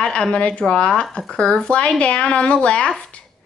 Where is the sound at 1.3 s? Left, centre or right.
Centre.